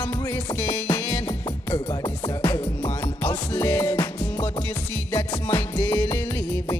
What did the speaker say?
I'm risking. Everybody's a man hustling, but you see that's my daily living.